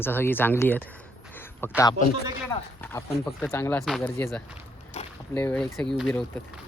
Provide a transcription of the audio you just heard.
सगळी चांगली आहेत, फक्त आपण फक्त चांगला असणं गरजेचं. आपल्या वेळेक सगळी उभी राहतात.